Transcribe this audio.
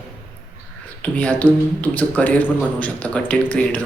तुम्ही यातून तुमचं करिअर पण बनवू शकता कंटेंट क्रिएटर.